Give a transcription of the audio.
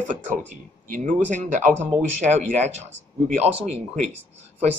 Difficulty in losing the outermost shell electrons will be also increased. For